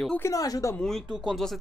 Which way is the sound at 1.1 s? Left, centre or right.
Centre.